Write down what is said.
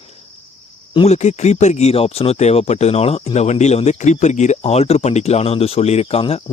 உங்களுக்கு க்ரீப்பர் கீர் ஆப்ஷனும் தேவைப்பட்டதுனாலும் இந்த வண்டியில் வந்து க்ரீப்பர் கீர் ஆல்ட்ரு பண்ணிக்கலான்னு வந்து சொல்லியிருக்காங்க.